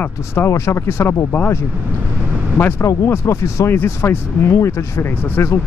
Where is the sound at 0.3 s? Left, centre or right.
Left.